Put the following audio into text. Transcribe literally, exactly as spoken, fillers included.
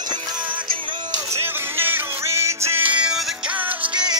Rock and roll till the needle reads zero, the cops get.